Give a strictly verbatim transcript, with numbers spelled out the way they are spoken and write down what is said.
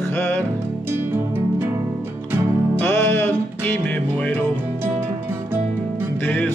Aquí me muero.